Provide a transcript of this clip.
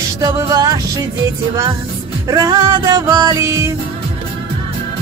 Чтобы ваши дети вас радовали.